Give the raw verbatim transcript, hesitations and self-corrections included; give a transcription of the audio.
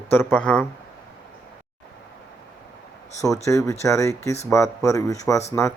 उत्तर पहा. सोचे विचारे किस बात पर विश्वास ना.